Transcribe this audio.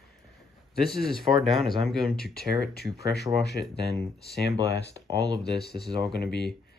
This is as far down as I'm going to tear it to pressure wash it, then sandblast all of this. This is all going to be